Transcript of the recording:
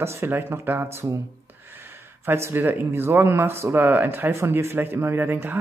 Das vielleicht noch dazu. Falls du dir da irgendwie Sorgen machst oder ein Teil von dir vielleicht immer wieder denkt, ah,